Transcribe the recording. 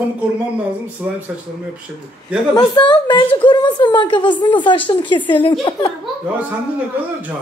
Korumam lazım. Slime saçlarıma yapışabilir. Ya da Masal bence korumasın, ben kafasını da saçlarını keselim. Ya sen de ne kadar can.